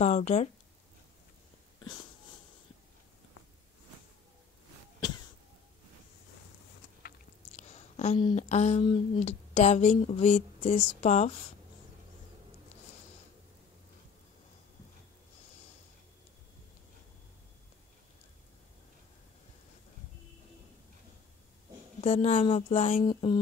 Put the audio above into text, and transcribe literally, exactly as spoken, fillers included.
Powder. And I am dabbing with this puff. Then I am applying.